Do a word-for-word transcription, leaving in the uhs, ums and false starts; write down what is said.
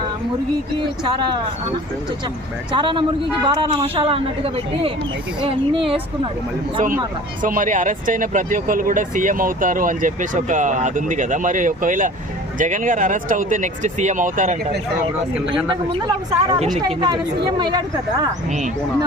మురిగికి చారా చ- చారాన మురిగికి బారాన మసాలా అన్నట్టుగా పెట్టి అన్నీ వేసుకున్నాడు. సో సో మరి అరెస్ట్ అయిన ప్రతి ఒక్కరు కూడా సీఎం అవుతారు అని చెప్పేసి ఒక అది ఉంది కదా, మరి ఒకవేళ జగన్ గారు అరెస్ట్ అవుతే నెక్స్ట్ సీఎం అవుతారంటారు? ఇంతకు ముందు ఒకసారి అరెస్ట్ అయితే ఆయన సీఎం అయ్యాడు కదా. ఉమ్.